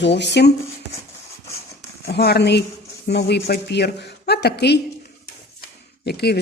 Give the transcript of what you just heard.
Зовсім гарний новий папір, а такий, який